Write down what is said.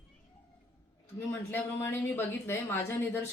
तुम्ही म्हटल्याप्रमाणे मी बघितलंय, माझ्या निदर्शनास.